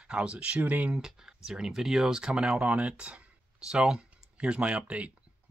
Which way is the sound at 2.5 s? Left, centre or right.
Right.